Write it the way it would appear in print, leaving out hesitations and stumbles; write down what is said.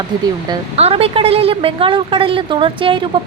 സാധ്യതയുണ്ട്. അറബിക്കടലിലും ബംഗാൾ ഉൾക്കടലിലും തുടർച്ചയായി.